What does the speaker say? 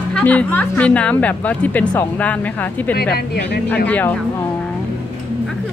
มีน้ำแบบว่าที่เป็นสองด้านไหมคะ ที่เป็นแบบ ด้านเดียวด้านเดียว อันเดียว อ๋อ ก็คือ